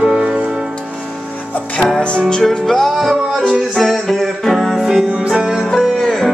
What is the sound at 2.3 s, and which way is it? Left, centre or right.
Music, centre.